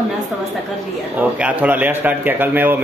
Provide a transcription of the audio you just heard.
नाश्ता वास्ता कर लिया। ओके, आज थोड़ा लेट स्टार्ट किया, कल मैं वो।